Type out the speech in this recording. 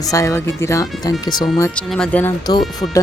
ಸಹಾಯವಾಗಿದ್ದೀರಾ. Thank you so much. ಮಧ್ಯಾಹ್ನ ಅಂತೂ food.